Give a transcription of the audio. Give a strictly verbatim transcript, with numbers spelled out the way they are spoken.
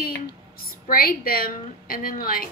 Sprayed them and then like